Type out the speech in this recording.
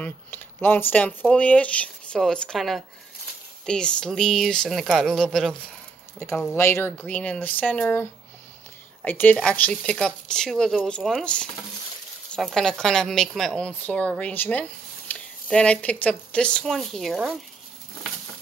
Long stem foliage. So it's kind of these leaves, and they got a little bit of like a lighter green in the center. I did actually pick up two of those ones. So I'm going to kind of make my own floral arrangement. Then I picked up this one here.